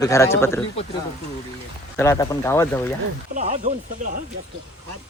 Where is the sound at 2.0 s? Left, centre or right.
Centre.